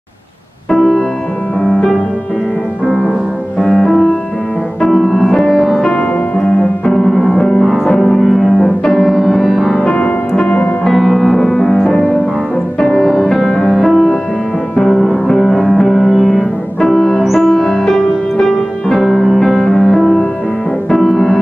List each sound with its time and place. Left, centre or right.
0.7 s music: centre
3.5 s music: centre
5.9 s music: left
6.9 s music: centre
7.6 s music: centre
9.8 s music: centre
10.9 s music: centre
11.5 s music: left
12.8 s music: centre
15.5 s music: left
15.8 s music: centre